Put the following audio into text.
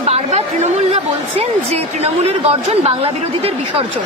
বারবার তৃণমূলরা বলছেন যে তৃণমূলের গর্জন বাংলা বিরোধীদের বিসর্জন।